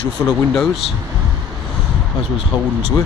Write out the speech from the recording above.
Full of windows, as was Holdinsworth.